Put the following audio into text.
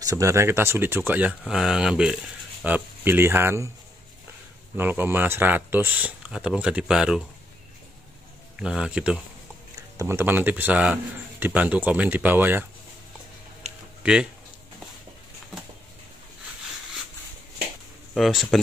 Sebenarnya kita sulit juga ya ngambil pilihan 0,100 ataupun ganti baru. Nah gitu. Teman-teman nanti bisa dibantu komen di bawah ya. Oke. Sebentar.